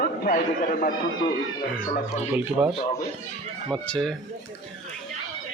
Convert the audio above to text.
Goalkeeper মারছে।